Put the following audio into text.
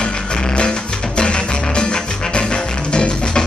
(no speech)